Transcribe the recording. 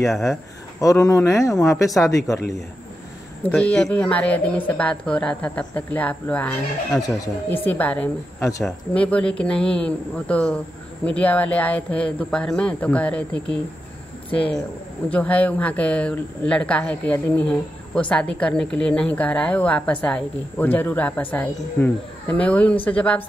है और उन्होंने वहाँ पे शादी कर ली है। जी अभी हमारे आदमी से बात हो रहा था, तब तक ले आप लोग आए हैं। अच्छा। इसी बारे में। अच्छा। मैं बोली कि नहीं, वो तो मीडिया वाले आए थे दोपहर में, तो कह रहे थे कि से जो है वहाँ के लड़का है कि आदमी है, वो शादी करने के लिए नहीं कह रहा है, वो वापस आएगी, वो जरूर वापस आएगी। तो मैं वही उनसे जवाब।